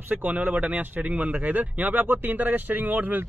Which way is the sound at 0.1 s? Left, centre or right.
Right.